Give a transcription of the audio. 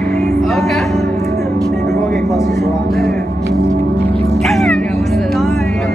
Okay. Everyone get closer so we're on camera. Yeah, one of those.